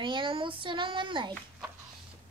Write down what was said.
Animal stood on one leg.